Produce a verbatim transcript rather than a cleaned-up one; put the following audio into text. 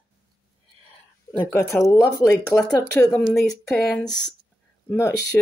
They've got a lovely glitter to them, these pens. I'm not sure.